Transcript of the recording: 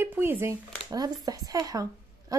Épuisé راه بصح صحيحه.